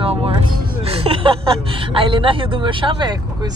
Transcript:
Meu amor. A Helena riu do meu chaveco.